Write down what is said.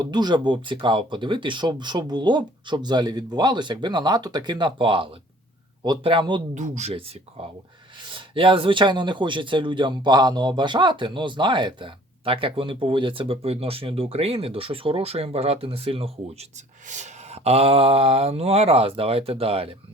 Дуже було б цікаво подивитись, що було б, що б взагалі відбувалося, якби на НАТО таки напали. От прямо дуже цікаво. Я, звичайно, не хочеться людям поганого бажати, але знаєте, так як вони поводять себе по відношенню до України, до щось хорошого їм бажати не сильно хочеться. Ну, гаразд, давайте далі.